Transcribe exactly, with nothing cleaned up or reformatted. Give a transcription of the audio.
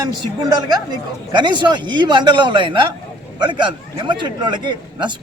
సిగ్గుండాలిగా నీకు. కనీసం ఈ మండలంలో అయినా వాళ్ళకి ఆ నిమ్మ చెట్ల వాళ్ళకి నష్ట.